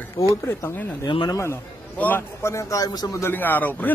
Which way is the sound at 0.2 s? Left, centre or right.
Left.